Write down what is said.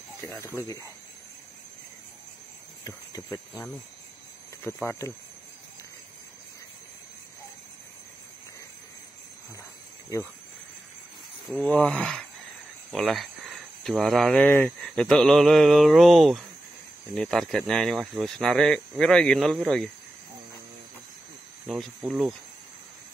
Cek adek lagi. Duh, jepit nganu. Jepit padel. Yuk. Wah. Oleh juara nih. Itu loro loro. Ini targetnya ini Mas Bro. Senare piro iki? 0 piro iki? 010.